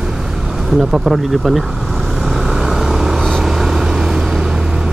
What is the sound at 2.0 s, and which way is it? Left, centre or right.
Vehicle, centre.